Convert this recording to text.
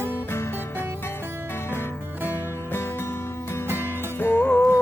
(no speech)